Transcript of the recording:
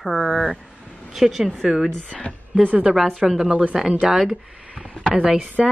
Her kitchen foods. This is the rest from the Melissa and Doug. As I said.